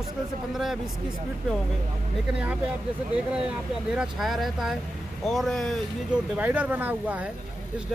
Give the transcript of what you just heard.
मुश्किल से 15 या 20 की स्पीड पे होंगे, लेकिन यहाँ पे आप जैसे देख रहे हैं यहाँ पे अंधेरा छाया रहता है और ये जो डिवाइडर बना हुआ है इस।